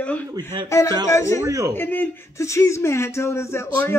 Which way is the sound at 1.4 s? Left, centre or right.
Right.